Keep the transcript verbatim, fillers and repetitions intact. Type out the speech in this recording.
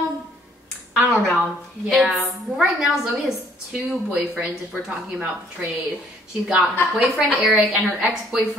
I don't know. Yeah. It's, well, right now Zoe has two boyfriends if we're talking about Betrayed. She's got her boyfriend Eric and her ex-boyfriend.